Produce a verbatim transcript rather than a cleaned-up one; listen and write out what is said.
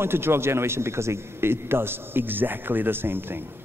Into drug generation because it, it does exactly the same thing.